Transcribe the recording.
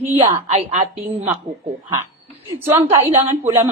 Ay ating makukuha. So ang kailangan po lamang